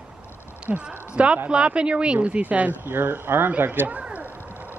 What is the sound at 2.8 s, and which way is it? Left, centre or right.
A man's voice, right.